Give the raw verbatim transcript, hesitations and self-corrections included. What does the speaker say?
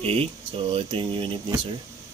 Okay, so ito yung unit ni sir.